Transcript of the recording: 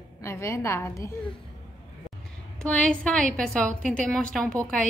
É verdade. Então é isso aí, pessoal. Tentei mostrar um pouco aí.